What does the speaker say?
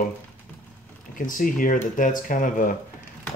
You can see here that that's kind of a